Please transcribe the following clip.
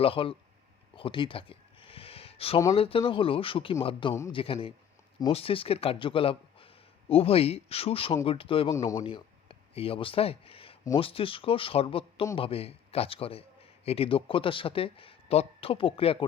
কোলাহল হতেই থাকে। সমালোচনা হলো সুখী মাধ্যম যেখানে মস্তিষ্কের কার্যকলাপ উভয়ই সুসংগঠিত এবং নমনীয়। এই অবস্থায় মস্তিষ্ক সর্বোত্তমভাবে কাজ করে। এটি দক্ষতার সাথে তথ্য প্রক্রিয়া।